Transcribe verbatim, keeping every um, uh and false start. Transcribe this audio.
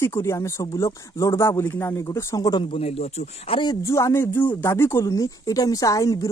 କରି ଆମେ ସବୁ ଲୋକ ଲଢ଼ବା ବୋଲିକିନା ଆମେ ଗୋଟେ ସଂଗଠନ ବନାଇଲୁ ଅଛୁ। ଆରେ ଯୋଉ ଆମେ ଯୋଉ ଦାବି କଲୁନି, ଏଇଟା ମିଶା ଆଇନ।